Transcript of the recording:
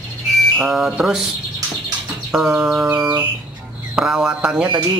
Terus perawatannya tadi.